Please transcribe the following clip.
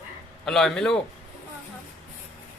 อร่อยไหมลูก